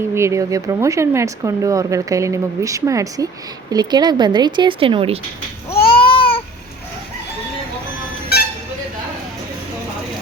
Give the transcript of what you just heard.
ವಿಡಿಯೋಗೆ ಪ್ರಮೋಷನ್ ಮಾಡಿಸ್ಕೊಂಡು ಅವ್ರಗಳ ಕೈಲಿ ನಿಮಗೆ ವಿಶ್ ಮಾಡಿಸಿ ಇಲ್ಲಿ ಕೆಳಗೆ ಬಂದರೆ ಈ ಚೇಷ್ಟೆ ನೋಡಿ.